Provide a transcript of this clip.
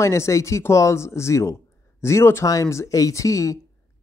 Minus at equals 0. 0 times at.